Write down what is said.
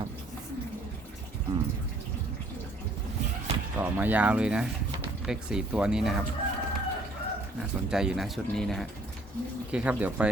ต่อมายาวเลยนะ เลข4ตัวนี้นะครับ น่าสนใจอยู่นะชุดนี้นะฮะ โอเคครับเดี๋ยวไป